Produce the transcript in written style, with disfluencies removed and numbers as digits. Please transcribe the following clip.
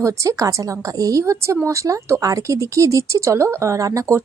হচ্ছে কাঁচা লঙ্কা। এই হচ্ছে মশলা। তো আর কি দিকিয়ে দিচ্ছি, চলো রান্না।